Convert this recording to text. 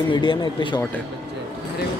Medium है, एक पे शॉर्ट है।